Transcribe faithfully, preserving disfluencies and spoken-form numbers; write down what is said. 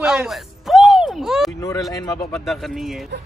قوس. Boom. نور العين ما بقى بدها غنية.